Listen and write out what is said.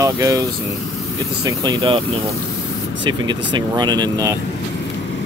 How it goes and get this thing cleaned up, and then we'll see if we can get this thing running and